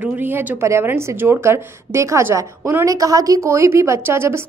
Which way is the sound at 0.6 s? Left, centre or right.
Right.